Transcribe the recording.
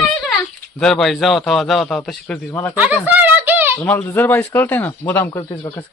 जर बाई जावा थावा जावा थावा तशी करतीस, मला कळतंय ना. मला जर बाईस कळतंय ना, मुदाम करतेस का कसं.